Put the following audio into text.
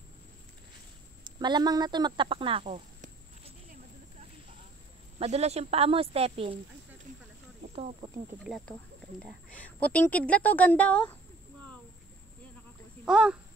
Malamang na to, magtapak na ako. Madulas yung paa mo, Stephen. Ito, puting kidlat to. Ganda. Puting kidlat to, ganda oh. Wow. Yan, nakakuha si Oh.